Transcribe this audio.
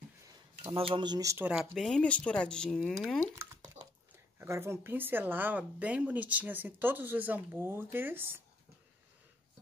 Então, nós vamos misturar bem misturadinho. Agora, vamos pincelar, ó, bem bonitinho assim, todos os hambúrgueres.